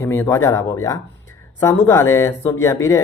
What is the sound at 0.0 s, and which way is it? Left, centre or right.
Speech, centre.